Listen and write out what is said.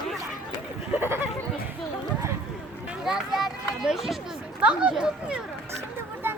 Biraz yardım edebilir misin? Bakın tutmuyorum. Şimdi buradan.